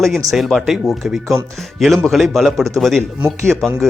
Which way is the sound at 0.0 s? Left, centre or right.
Centre.